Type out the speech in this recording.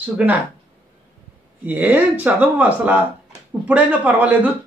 సుగుణ, ఏం చదవు అసలు, ఇప్పుడైనా పర్వాలేదు.